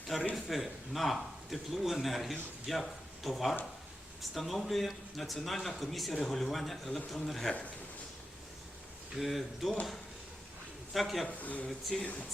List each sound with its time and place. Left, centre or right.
0.1 s a man's voice: centre
9.1 s a man's voice: centre
10.9 s a man's voice: centre
11.3 s speech: left